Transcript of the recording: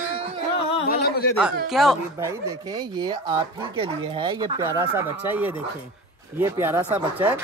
बाला मुझे देखो। क्या? वलीद भाई देखें, ये आप ही के लिए है, ये प्यारा सा बच्चा है, ये देखें ये प्यारा सा बच्चा है।